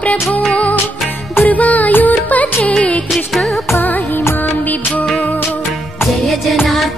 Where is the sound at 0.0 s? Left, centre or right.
Left.